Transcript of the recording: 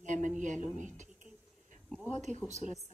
Lemon yellow में, ठीक है। बहुत ही खूबसूरत।